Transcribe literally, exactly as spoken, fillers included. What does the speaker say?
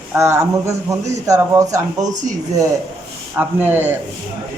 আম্মুর কাছে ফোন দিয়েছি, তারা বলছে, আমি বলছি যে আপনি।